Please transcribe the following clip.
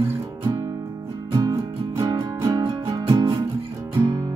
(no speech)